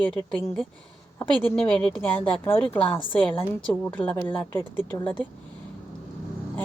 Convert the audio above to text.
ഒരു ഡ്രിങ്ക്. അപ്പോൾ ഇതിന് വേണ്ടിയിട്ട് ഞാൻ എന്താക്കണം, ഒരു ഗ്ലാസ് ഇളം ചൂടുള്ള വെള്ളമായിട്ട് എടുത്തിട്ടുള്ളത്.